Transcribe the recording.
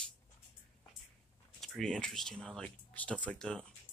It's pretty interesting. I like stuff like that.